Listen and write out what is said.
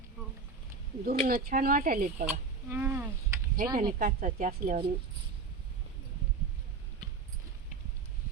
दुरण छान वाटायलेत बघा. हे का नाही, काचाचे असल्यावर.